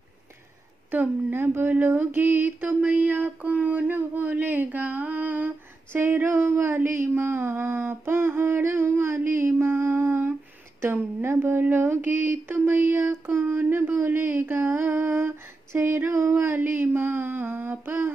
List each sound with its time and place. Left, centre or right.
0.9 s speech: right
5.9 s a sound: right
10.8 s mantra: right